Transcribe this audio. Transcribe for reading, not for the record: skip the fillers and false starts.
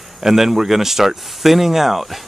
And then we're going to start thinning out.